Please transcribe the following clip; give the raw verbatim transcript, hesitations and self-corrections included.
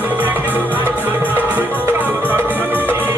काम करून.